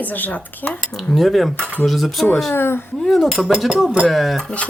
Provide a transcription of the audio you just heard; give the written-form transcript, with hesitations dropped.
Za rzadkie? Nie wiem, może zepsułaś. Nie no, to będzie dobre.